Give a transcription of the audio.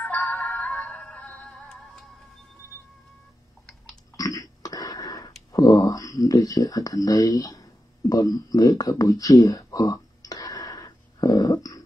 ក៏ដូចជាអត្ថន័យបុណ្យមាឃបូជា ក៏